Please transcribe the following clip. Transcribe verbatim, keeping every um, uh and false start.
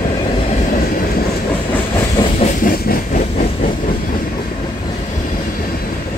(no speech)